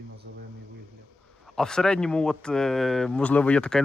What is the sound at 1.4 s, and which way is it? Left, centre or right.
Speech, centre.